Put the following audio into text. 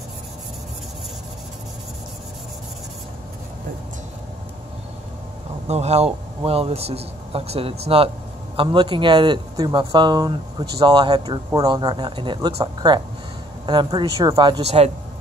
But I don't know how well this is. Like I said, it's not. I'm looking at it through my phone, which is all I have to record on right now, and it looks like crap. And I'm pretty sure if I just had